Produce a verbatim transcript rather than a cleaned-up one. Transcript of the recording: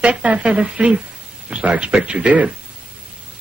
Expect I fell asleep. Yes, I expect you did.